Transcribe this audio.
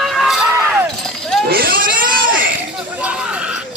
ఏమని?